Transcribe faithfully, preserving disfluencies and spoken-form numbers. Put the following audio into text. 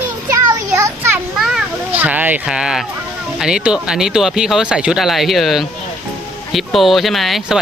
เจ้าเยอะกันมากเลยอะ ใช่ค่ะ อันนี้ตัวอันนี้ตัวพี่เขาใส่ชุดอะไรพี่เอิง ฮิปโปใช่ไหมสวัส